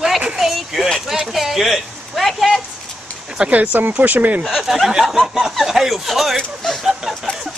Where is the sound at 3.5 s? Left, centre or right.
Right.